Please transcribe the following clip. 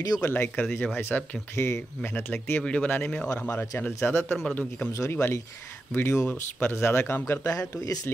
Video को like कर दीजिए भाई साहब, क्योंकि मेहनत लगती है वीडियो बनाने में और हमारा चैनल ज़्यादातर मर्दों की कमज़ोरी वाली वीडियोस पर ज़्यादा काम करता है, तो इसलिए।